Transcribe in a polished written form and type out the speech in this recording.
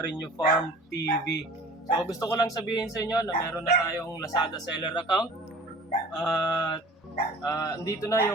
Cariño Farm TV. So gusto ko lang sabihin sa inyo na meron na tayong Lazada seller account. At andito na yung